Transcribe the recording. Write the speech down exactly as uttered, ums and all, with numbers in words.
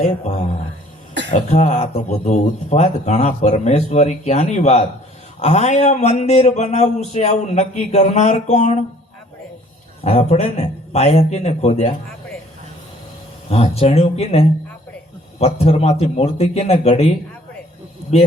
એ ભાઈ અખા, આ તો બધું ઉત્પાદ ઘણા પરમેશ્વરી ક્યાંની વાત. આયા મંદિર બનાવવું છે આવું નક્કી કરનાર કોણ? આપણે ને. પાયા કીને ખોદ્યા? હા, ચણ્યું કીને? પથ્થરમાંથી મૂર્તિ કીને ઘડી? બે.